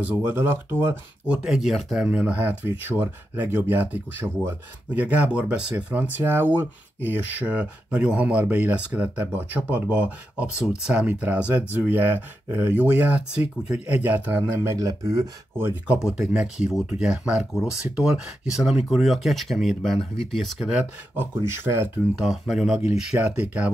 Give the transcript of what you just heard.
Oldalaktól, ott egyértelműen a hátvédsor legjobb játékosa volt. Ugye Gábor beszél franciául, és nagyon hamar beilleszkedett ebbe a csapatba, abszolút számít rá az edzője, jól játszik, úgyhogy egyáltalán nem meglepő, hogy kapott egy meghívót ugye Marco Rossitól, hiszen amikor ő a Kecskemétben vitézkedett, akkor is feltűnt a nagyon agilis játékával.